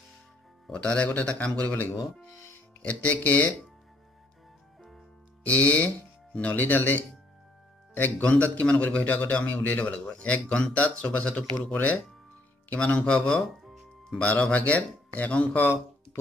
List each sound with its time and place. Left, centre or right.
0.7 s speech: left
2.8 s a man's voice: left
5.4 s speech: left
6.5 s a man's voice: left
12.6 s a man's voice: left
15.6 s a sound: left